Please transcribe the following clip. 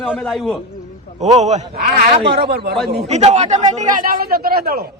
અમે આવ્યું. ઓવે. હા, બરોબર બરોબર. ઈ તો ઓટોમેટિક આડાવડો જતો રહે દડો.